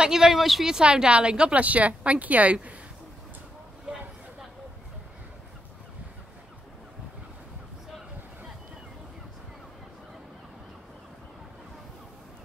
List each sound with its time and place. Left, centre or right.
0.0 s speech: centre
0.7 s speech: centre